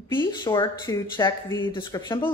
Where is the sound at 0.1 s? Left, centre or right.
Centre.